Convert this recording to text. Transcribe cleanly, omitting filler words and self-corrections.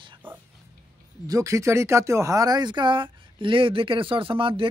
जो खिचड़ी का त्यौहार है, इसका ले दे कर सर सामान दे।